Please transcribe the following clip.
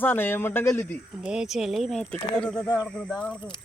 സാധനം ഏമട്ടം കല്ലുത്തി. ചെളി മേത്തിക്ക്.